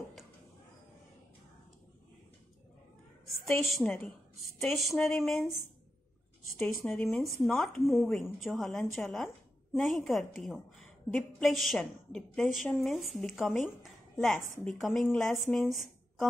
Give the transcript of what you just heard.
Stationary. Stationary means not moving, जो हलन चलन नहीं करती हो। Depletion. Depletion means becoming less. Becoming less means.